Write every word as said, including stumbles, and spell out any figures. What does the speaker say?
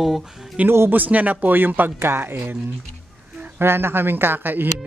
Inuubos niya na po yung pagkain. Wala na kaming kakainin.